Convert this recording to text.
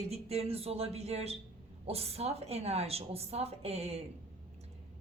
Sevdikleriniz olabilir. O saf enerji, o saf.